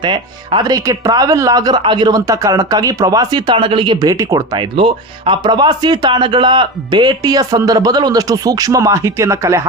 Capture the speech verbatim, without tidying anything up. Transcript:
ಆದರೆ ಈಕೆ travel logger ಆಗಿರುವಂತ ಕಾರಣಕ್ಕಾಗಿ ಪ್ರವಾಸಿ ತಾಣಗಳಿಗೆ ಭೇಟಿ ಕೊಡ್ತಾ ಇದ್ಲು. ಆ ಪ್ರವಾಸಿ ತಾಣಗಳ ಭೇಟಿಯ ಸಂದರ್ಭದಲ್ಲಿ ಒಂದಷ್ಟು ಸೂಕ್ಷ್ಮ ಮಾಹಿತಿಯನ್ನ ಕಲೆ.